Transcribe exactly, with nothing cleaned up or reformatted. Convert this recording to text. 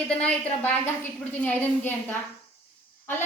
ಇದನ್ನ ಈ ಥರ ಬ್ಯಾಗ್ ಹಾಕಿ ಇಟ್ಬಿಡ್ತೀನಿ ಐರನ್ಗೆ ಅಂತ. ಅಲ್ಲ.